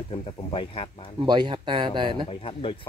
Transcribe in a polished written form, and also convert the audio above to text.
ត្រឹមតែ8ហាត់បាន 8ហិកតាដែរណា 8ហាត់ដូច។